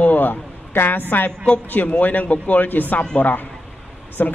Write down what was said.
ការសេពគប់ជាមួយនឹងបុគ្គលជាសប្បុរស។